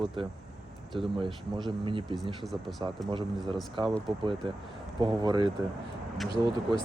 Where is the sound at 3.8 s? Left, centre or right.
Centre.